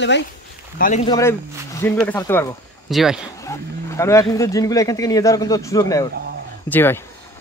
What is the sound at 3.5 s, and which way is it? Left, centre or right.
Speech, centre.